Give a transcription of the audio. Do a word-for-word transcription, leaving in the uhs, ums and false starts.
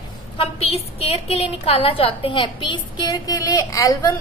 हम P square के लिए निकालना चाहते हैं। पी स्क्वायर के लिए एल वन।